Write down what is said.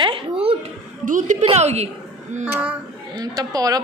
दूध। दूध पिलाओगी? हाँ। तब पौरा।